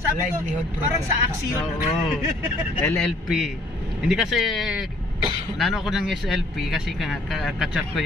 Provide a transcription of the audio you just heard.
Sabi ko, Livelihood parang sa aksyon. Oo. LLP. Hindi kasi nano ko ng SLP kasi kachat ko.